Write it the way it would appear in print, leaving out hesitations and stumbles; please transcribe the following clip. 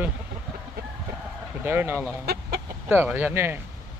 Tshuav dawb no los tej zaum yog nej.